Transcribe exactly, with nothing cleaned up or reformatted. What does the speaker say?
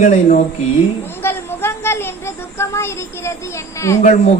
நோக்கி, உங்கள் முகங்கள் இன்று துக்கமாய் இருக்கிறது என்ன? உங்கள் முக.